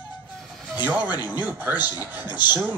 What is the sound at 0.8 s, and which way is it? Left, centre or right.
Speech, right.